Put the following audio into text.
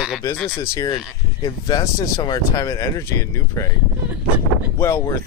Local businesses here and invest in some of our time and energy in New Prague. Well worth.